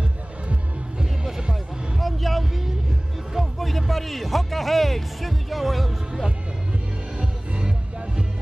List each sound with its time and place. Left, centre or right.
1.5 s music: centre
7.2 s music: right